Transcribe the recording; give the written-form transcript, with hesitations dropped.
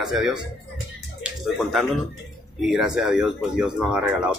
Gracias a Dios, estoy contándolo y gracias a Dios, pues Dios nos ha regalado.